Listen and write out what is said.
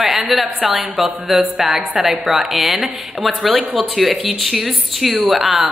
I ended up selling both of those bags that I brought in. And what's really cool too, if you choose to